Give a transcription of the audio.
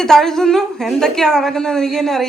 തഴുതുന്നു. എന്തൊക്കെയാ നടക്കുന്നത് എനിക്ക് തന്നെ അറിയാം.